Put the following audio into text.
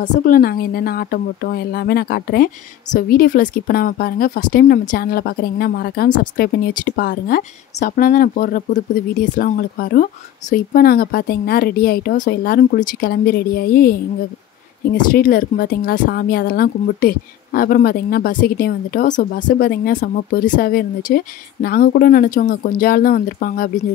பஸ்ஸுக்குள்ளே நாங்கள் என்னென்ன ஆட்டம் போட்டோம் எல்லாமே நான் காட்டுறேன். ஸோ வீடியோ ஃபுல்லாக ஸ்கிப் பண்ணாமல் பாருங்கள். ஃபஸ்ட் டைம் நம்ம சேனலை பார்க்குறீங்கன்னா மறக்காமல் சப்ஸ்கிரைப் பண்ணி வச்சுட்டு பாருங்கள். ஸோ அப்படின்னா தான் நான் போடுற புது புது வீடியோஸ்லாம் உங்களுக்கு வரும். ஸோ இப்போ நாங்கள் பார்த்தீங்கன்னா ரெடி ஆகிட்டோம். ஸோ எல்லோரும் குளித்து கிளம்பி ரெடியாகி எங்கள் ஸ்ட்ரீட்டில் இருக்கும் பார்த்தீங்களா சாமி, அதெல்லாம் கும்பிட்டு அப்புறம் பார்த்தீங்கன்னா பஸ்ஸுக்கிட்டே வந்துட்டோம். ஸோ பஸ்ஸு பார்த்தீங்கன்னா செம்ம பெருசாகவே இருந்துச்சு. நாங்கள் கூட நினச்சோங்க கொஞ்ச ஆள் தான் வந்திருப்பாங்க அப்படின்னு சொல்லி.